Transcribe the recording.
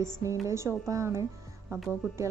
ഡിസ്നീന്റെ ഷോപ്പാണ്. അപ്പോൾ കുട്ടികൾ.